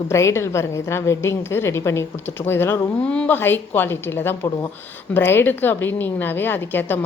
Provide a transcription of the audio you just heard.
Bridal பாருங்கள், இதெல்லாம் வெட்டிங்க்கு ready பண்ணி கொடுத்துட்ருக்கோம். இதெல்லாம் ரொம்ப ஹை குவாலிட்டியில் தான் போடுவோம். ப்ரைடுக்கு அப்படின்னீங்கனாவே அதுக்கேற்ற.